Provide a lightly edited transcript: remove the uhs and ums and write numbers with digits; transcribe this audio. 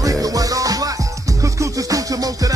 White or black. 'Cause cooch is cooch and most of that.